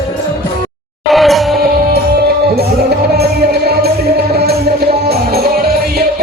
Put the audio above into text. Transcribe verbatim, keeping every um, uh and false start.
వాడవాడ Ayyappa, ఒడివాడ Ayyappa.